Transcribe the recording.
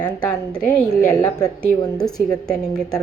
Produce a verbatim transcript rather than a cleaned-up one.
ಅಂತ ಅಂದರೆ ಇಲ್ಲೆಲ್ಲ ಪ್ರತಿಯೊಂದು ಸಿಗುತ್ತೆ ನಿಮಗೆ.